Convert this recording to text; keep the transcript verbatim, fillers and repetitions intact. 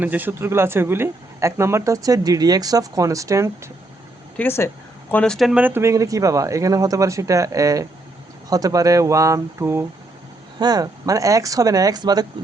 যে সূত্রগুলো আছে ওগুলি। এক নম্বরটা হচ্ছে ddx of constant, ঠিক আছে? কনস্ট্যান্ট মানে তুমি এখানে কী পাবা? এখানে হতে পারে সেটা এ হতে পারে, ওয়ান, টু, হ্যাঁ, মানে এক্স হবে না, এক্স বাদে।